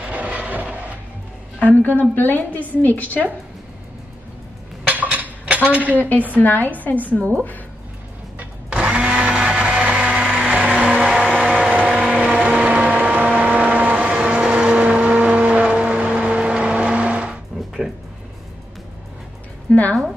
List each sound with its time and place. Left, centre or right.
0.0 s a sound: right
1.8 s a woman's voice: left
4.8 s dishes: right
5.9 s a woman's voice: left
8.4 s blender: centre
10.3 s a sound: right
11.7 s vehicle: right
14.1 s vehicle: centre
19.7 s a sound: left